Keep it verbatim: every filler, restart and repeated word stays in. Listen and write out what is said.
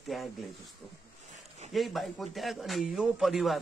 त्यागले जस्तो, यही भाइको त्याग अनि यो परिवार।